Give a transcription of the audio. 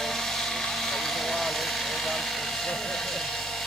Dat is nog wel, hè.